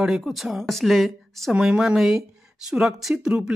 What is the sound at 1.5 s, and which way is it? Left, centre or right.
Speech, centre.